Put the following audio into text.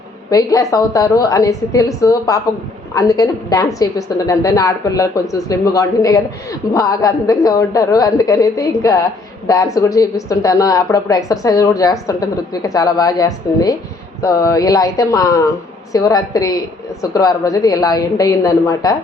Weight loss అవుతారు అనేసి తెలుసు పాప, అందుకని డ్యాన్స్ చేపిస్తుంటాను. ఎంతైనా ఆడపిల్లలు కొంచెం స్లిమ్గా ఉంటేనే కదా బాగా అందంగా ఉంటారు. అందుకని అయితే ఇంకా డ్యాన్స్ కూడా చేపిస్తుంటాను. అప్పుడప్పుడు ఎక్సర్సైజ్ కూడా చేస్తుంటాను. రుత్విక చాలా బాగా చేస్తుంది. సో ఇలా అయితే మా శివరాత్రి శుక్రవారం రోజు ఇలా ఎండ్ అయ్యిందనమాట.